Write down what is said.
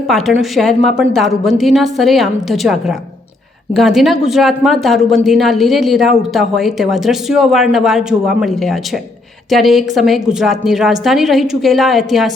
પાટણ શહેરમાં પણ દારૂબંધીના સરેઆમ ધજાગરા. ગાંધીના ગુજરાતમાં દારૂબંધીના લીરે લીરા ઉડતા હોય તેવા દ્રશ્યો અવારનવાર જોવા મળી રહ્યા છે, ત્યારે એક સમયે ગુજરાતની રાજધાની રહી ચૂકેલા ઐતિહાસિક.